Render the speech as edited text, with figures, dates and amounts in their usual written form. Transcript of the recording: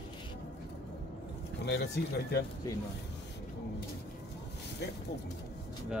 Con này là xịn rồi anh Thiên. Xịn rồi. Ghét cùng. Vâng.